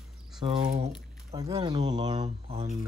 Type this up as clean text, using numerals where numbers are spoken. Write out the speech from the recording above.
So I got a new alarm on.